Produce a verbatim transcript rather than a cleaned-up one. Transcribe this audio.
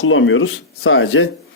Kullanmıyoruz. Sadece.